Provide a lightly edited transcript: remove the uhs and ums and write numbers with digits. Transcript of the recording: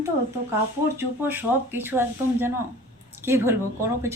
তো কাপড় চোপড় সব কিছু একদম যেন কি বলবো, কোনো কিছু।